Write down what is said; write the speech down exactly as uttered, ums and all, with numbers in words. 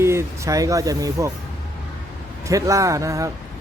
ที่ใช้ก็จะมีพวก เทสลานะครับ